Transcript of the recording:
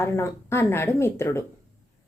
కారణం అన్నాడు మిత్రుడు.